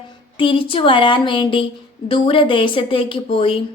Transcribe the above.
തിരിച്ചു വരാൻ വേണ്ടി ദൂരദേശത്തേക്ക് പോയി.